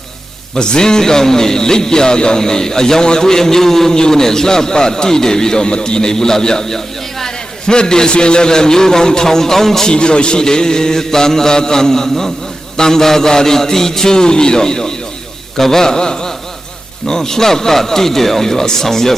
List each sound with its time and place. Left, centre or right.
0.5 s a man's voice: left
7.7 s a man's voice: left
9.8 s a man's voice: left; by 19.1 s centre